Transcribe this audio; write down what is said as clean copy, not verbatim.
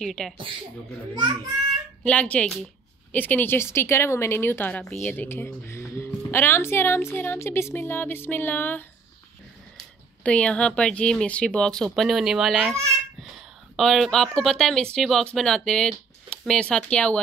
Sheet है। जो कि लगनी नहीं है। लग जाएगी। इसके नीचे स्टिकर है, वो मैंने नहीं उतारा अभी। ये देखें, आराम से आराम से आराम से, बिस्मिल्लाह बिस्मिल्लाह। तो यहाँ पर जी mystery box open होने वाला है और आपको पता है mystery box बनाते हुए मेरे साथ क्या हुआ।